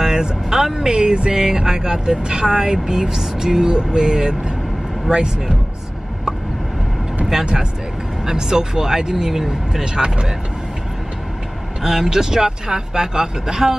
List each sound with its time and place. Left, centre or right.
0.0 s speech: centre
8.3 s speech: centre
11.8 s speech: centre